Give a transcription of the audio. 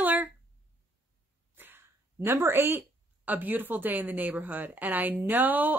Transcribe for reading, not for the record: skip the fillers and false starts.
Number 8, A Beautiful Day in the Neighborhood. And I know